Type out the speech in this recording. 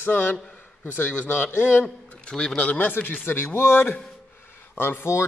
Son, who said he was not in, to leave another message. He said he would.